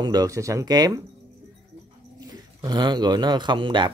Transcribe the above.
Được, sinh sản kém. Rồi nó không đạp.